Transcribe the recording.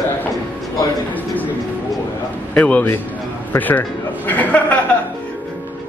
It will be, for sure.